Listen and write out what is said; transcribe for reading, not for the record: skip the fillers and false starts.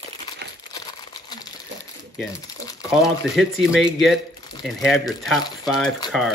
Again, call out the hits you may get and have your top 5 cards.